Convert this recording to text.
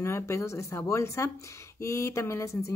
pesos esa bolsa. Y también les enseño.